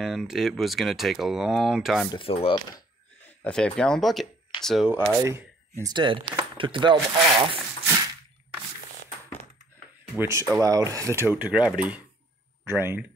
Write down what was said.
And it was going to take a long time to fill up a 5-gallon bucket. So I instead took the valve off, which allowed the tote to gravity drain.